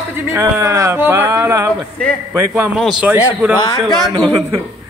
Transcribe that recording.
De mim. Ah, para, rapaz. Põe com a mão só e segurando o celular no.